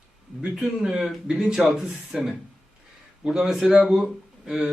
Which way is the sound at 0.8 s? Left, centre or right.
Centre.